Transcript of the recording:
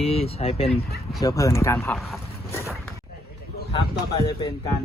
ที่ใช้เป็นเชื้อเพลิงในการเผาครับ ครับ ต่อไปจะเป็นการ